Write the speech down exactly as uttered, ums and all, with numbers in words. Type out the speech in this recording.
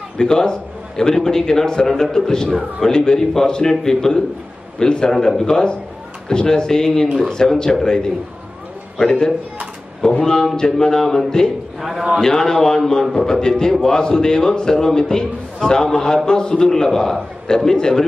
Because everybody cannot surrender to Krishna. Only very fortunate people will surrender. Because Krishna is saying in seventh chapter, I think. What is that? Bahunam janmanam ante jnanavan man prapadyate vasudevam sarvamiti sa mahatma sudurlabha. That means every